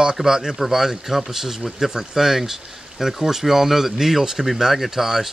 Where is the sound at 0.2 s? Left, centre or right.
Centre.